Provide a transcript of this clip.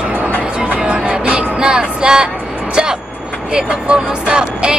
You wanna big nut slide, jump, hit the phone, no stop.